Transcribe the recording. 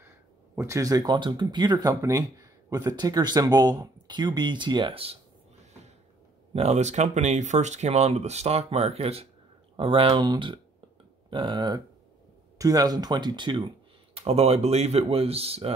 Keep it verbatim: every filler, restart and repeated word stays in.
which is a quantum computer company with the ticker symbol Q B T S. Now, this company first came onto the stock market around uh, two thousand twenty-two, although I believe it was uh,